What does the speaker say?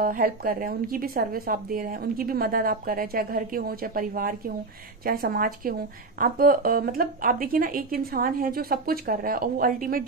Help कर रहे हैं, उनकी भी सर्विस आप दे रहे हैं, उनकी भी मदद आप कर रहे हैं, चाहे घर के हों, चाहे परिवार के हों, चाहे समाज के हों। आप मतलब आप देखिए ना, एक इंसान है जो सब कुछ कर रहा है और वो अल्टीमेट।